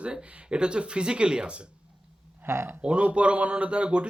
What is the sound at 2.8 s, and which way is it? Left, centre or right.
Speech, right.